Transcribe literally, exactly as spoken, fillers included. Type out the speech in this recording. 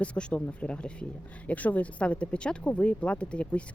Безкоштовна флюорографія. Якщо ви ставите печатку, ви платите якусь.